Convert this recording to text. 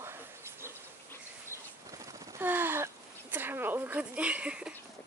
Trochę mało wygodnie.